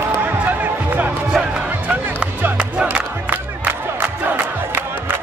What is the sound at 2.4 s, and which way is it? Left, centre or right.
Music, right.